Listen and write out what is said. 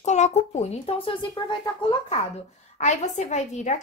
Coloca o punho. Então, seu zíper vai tá colocado. Aí, você vai vir aqui.